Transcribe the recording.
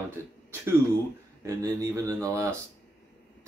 To 2, and then even in the last